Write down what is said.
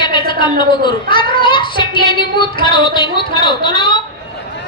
शेकायचं काम नको करू. का बरं? शेकल्याने मूत खडा होतोय, मूत खडा होतो ना हो.